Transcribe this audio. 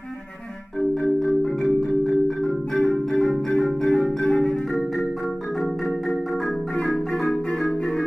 (no speech)